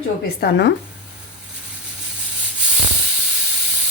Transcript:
చూపిస్తాను.